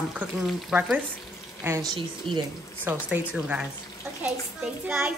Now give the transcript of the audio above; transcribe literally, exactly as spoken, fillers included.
Cooking breakfast and she's eating. So stay tuned, guys. Okay, stay tuned. Guys.